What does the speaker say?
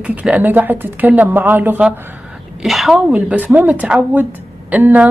لأنه قاعد تتكلم معاه لغة يحاول بس مو متعود إنه.